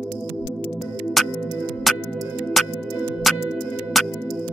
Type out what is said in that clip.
(no speech)